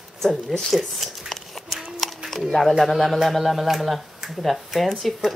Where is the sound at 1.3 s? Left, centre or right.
Centre.